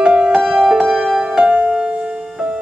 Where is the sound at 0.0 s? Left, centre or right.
Centre.